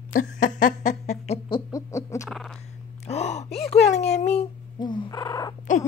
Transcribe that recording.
Oh, you growling at me?